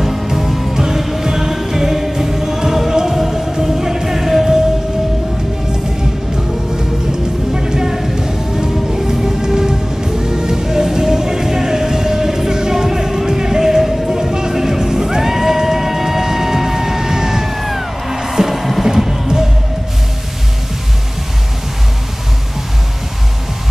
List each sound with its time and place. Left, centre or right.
0.0 s music: centre
6.7 s music: right
14.5 s music: centre